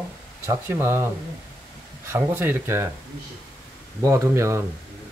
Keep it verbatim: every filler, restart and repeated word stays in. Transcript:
작지만 한 곳에 이렇게 모아두면.